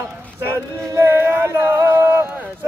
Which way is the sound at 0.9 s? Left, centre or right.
Right.